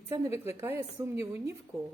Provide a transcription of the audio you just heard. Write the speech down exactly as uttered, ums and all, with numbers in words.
Це не викликає сумніву ні в кого.